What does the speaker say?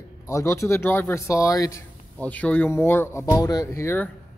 I'll go to the driver's side. I'll show you more about it here.